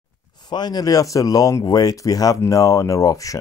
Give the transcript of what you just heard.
Finally, after a long wait, we have now an eruption.